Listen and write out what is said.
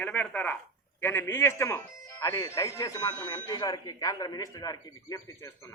నిలబెడతారా? కానీ మీ ఇష్టము అది. దయచేసి మాత్రం ఎంపీ గారికి, కేంద్ర మినిస్టర్ గారికి విజ్ఞప్తి చేస్తున్నా.